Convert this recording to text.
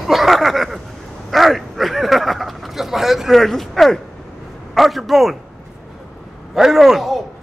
Hey! Just my head. Yeah, just, hey, I keep going. How you doing?